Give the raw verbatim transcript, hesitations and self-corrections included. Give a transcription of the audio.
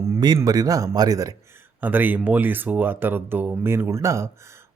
ಮೀನು ಮರಿನ ಮಾರಿದ್ದಾರೆ. ಅಂದರೆ ಈ ಮೋಲೀಸು ಆ ಥರದ್ದು ಮೀನುಗಳ್ನ.